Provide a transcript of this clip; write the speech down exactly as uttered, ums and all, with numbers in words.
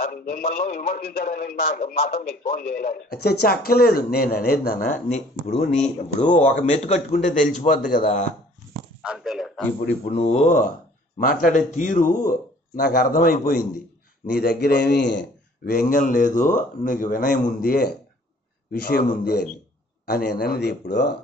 మిమ్మల్ని విమర్శించడానికి నాకు మాత్రం మీకు ఫోన్ చేయలేదు. చచ్చ అక్కర్లేదు. నేను అనేది నాన్న, నీ ఇప్పుడు నీ ఇప్పుడు ఒక మెత్తు కట్టుకుంటే తెలిసిపోద్ది కదా. అంతేలే సార్. ఇప్పుడు ఇప్పుడు నువ్వు మాట్లాడే తీరు నాకు అర్థమైపోయింది. నీ దగ్గర ఏమీ వ్యంగ్యం లేదు, నీకు వినయం ఉంది, విషయం ఉంది అని అని అనేది ఇప్పుడు.